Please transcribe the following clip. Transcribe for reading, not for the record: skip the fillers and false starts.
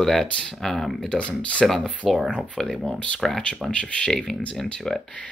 that it doesn't sit on the floor, and hopefully they won't scratch a bunch of shavings into it.